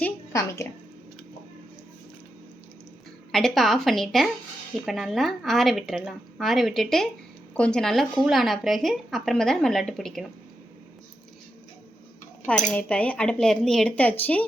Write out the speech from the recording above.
காமிக்கிறேன். அடுப்பை ஆஃப் பண்ணிட்டேன். இப்போ நல்லா ஆற விட்டுறலாம். ஆற விட்டுட்டு கொஞ்சம் நல்லா கூலான பிறகு அப்புறமா தான் நம்ம லட்டு பிடிக்கணும். பாருங்கள், இப்போ அடுப்பில் இருந்து எடுத்தாச்சு.